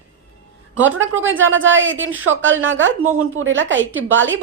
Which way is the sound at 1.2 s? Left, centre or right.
Right.